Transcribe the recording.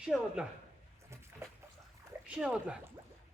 Ще одна. Ще одна.